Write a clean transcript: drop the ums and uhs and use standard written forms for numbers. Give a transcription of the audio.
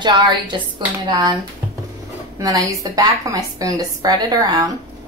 Jar, you just spoon it on. And then I use the back of my spoon to spread it around.